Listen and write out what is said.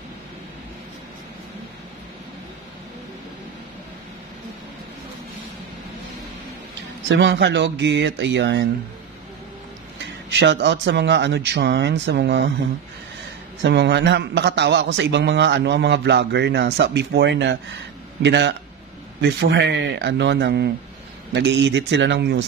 So mga kalugit, ayan. Shout out sa mga ano dyan, sa mga na makatawa ako sa ibang mga ano, mga vlogger na sa before ano nang nag-i-edit sila ng music.